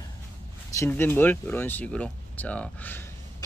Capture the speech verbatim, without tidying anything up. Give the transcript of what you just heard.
진딧물 이런 식으로. 자.